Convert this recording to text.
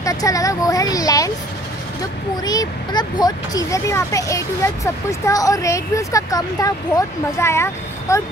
अच्छा लगा वो है रिलायंस, जो पूरी मतलब बहुत चीज़ें थी वहाँ पे, A to Z सब कुछ था और रेट भी उसका कम था, बहुत मज़ा आया। और।